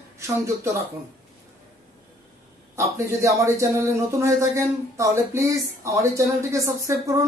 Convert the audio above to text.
সংযুক্ত রাখুন। আপনি যদি আমার এই চ্যানেলে নতুন হয়ে থাকেন তাহলে প্লিজ আমার এই চ্যানেলটিকে সাবস্ক্রাইব করুন।